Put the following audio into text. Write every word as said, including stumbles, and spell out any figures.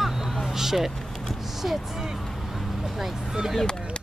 Shit. Shit. Nice. Way to be there.